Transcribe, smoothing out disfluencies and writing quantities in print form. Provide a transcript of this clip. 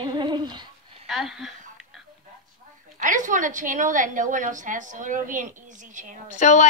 I just want a channel that no one else has, so it'll be an easy channel. So,